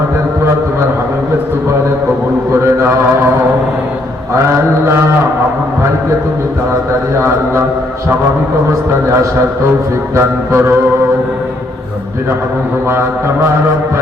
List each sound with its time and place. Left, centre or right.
10.2 s music: right